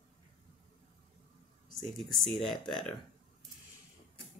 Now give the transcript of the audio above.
See if you can see that better.